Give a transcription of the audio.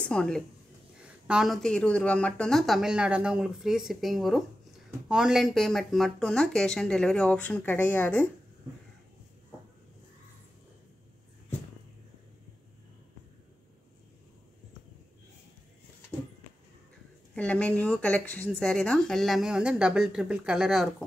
Only 420 ரூபா மட்டும்தான். தமிழ்நாடு இருந்தால் உங்களுக்கு ஃப்ரீ ஷிப்பிங் வரும். ஆன்லைன் பேமெண்ட் மட்டும்தான், cash on delivery option கிடையாது. எல்லாமே new collection sari தான். எல்லாமே வந்து டபுள் ட்ரிபிள் கலராக இருக்கும்.